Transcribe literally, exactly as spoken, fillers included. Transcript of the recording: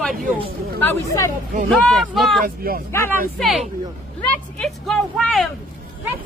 But we said no, no, no more press, no press beyond. Galamsey. Let it go wild. Let